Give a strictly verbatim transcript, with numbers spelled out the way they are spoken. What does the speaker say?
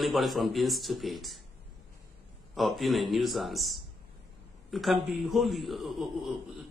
Anybody from being stupid or being a nuisance. You can be holy.